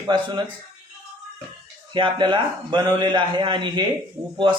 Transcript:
पासूनच हे आपल्याला बनवलेलं आहे आणि हे उपवास.